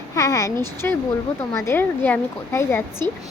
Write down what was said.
হ্যাঁ হ্যাঁ, নিশ্চয়ই বলবো তোমাদের যে আমি কোথায় যাচ্ছি।